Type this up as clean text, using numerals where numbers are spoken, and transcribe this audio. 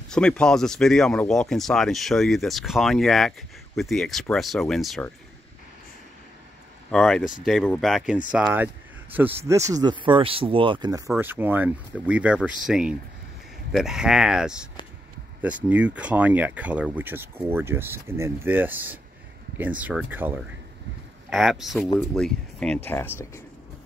So let me pause this video. I'm going to walk inside and show you this cognac with the espresso insert. All right, this is David. We're back inside. So this is the first look and the first one that we've ever seen that has this new cognac color, which is gorgeous. And then this insert color. Absolutely fantastic.